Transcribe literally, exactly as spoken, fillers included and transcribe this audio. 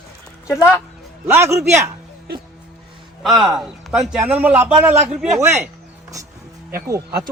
કેટલા? લાખ રૂપિયા. હા, તને ચેનલમાં લાવવાના લાખ રૂપિયા? ઓવે. એકુ.